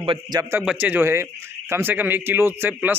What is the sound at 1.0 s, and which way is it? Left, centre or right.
Speech, right.